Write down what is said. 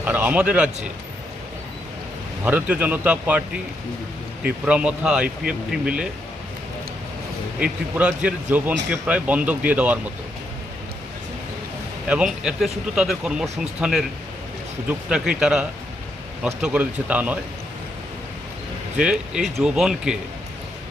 আর আমাদের রাজ্যে ভারতীয় জনতা পার্টি, তিপ্রামথা, আইপিএফটি মিলে এই ত্রিপুরাজ্যের যৌবনকে প্রায় বন্ধক দিয়ে দেওয়ার মতো, এবং এতে শুধু তাদের কর্মসংস্থানের সুযোগটাকেই তারা নষ্ট করে দিচ্ছে তা নয়, যে এই যৌবনকে।